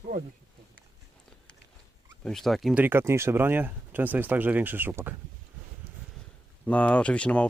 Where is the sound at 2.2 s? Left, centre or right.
Centre.